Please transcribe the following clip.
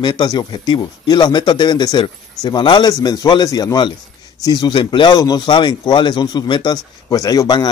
Metas y objetivos. Y las metas deben de ser semanales, mensuales y anuales. Si sus empleados no saben cuáles son sus metas, pues ellos van a